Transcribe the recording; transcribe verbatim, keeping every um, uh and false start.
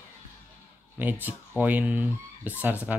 magic point besar sekali.